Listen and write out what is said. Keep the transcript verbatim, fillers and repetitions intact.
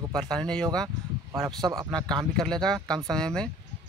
परेशानी नहीं होगा और आप सब अपना काम भी कर लेगा कम समय में।